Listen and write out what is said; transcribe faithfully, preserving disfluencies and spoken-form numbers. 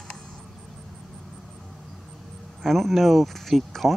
I don't know if he caught.